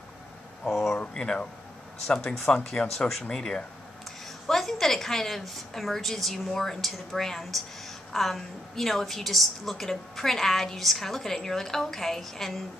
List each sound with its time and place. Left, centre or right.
0.7 s a sound: centre
0.9 s speech: centre
2.0 s a woman's voice: centre